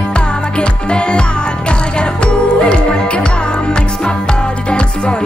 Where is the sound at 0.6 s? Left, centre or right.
Left.